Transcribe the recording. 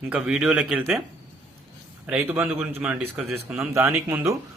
ఇంకా వీడియోలోకి వెళ్తే రైతు బంధు గురించి మనం డిస్కస్ చేసుకుందాం. దానికి ముందు